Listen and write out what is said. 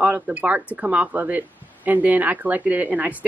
All of the bark to come off of it, and then I collected it and I